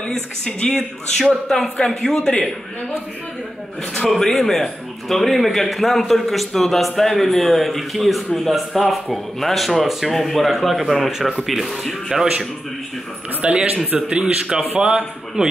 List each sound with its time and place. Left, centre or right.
0.0 s speech: left
1.1 s speech: centre
4.1 s speech: centre
11.1 s speech: centre
11.4 s speech: centre
12.1 s speech: centre
13.4 s a man's voice: right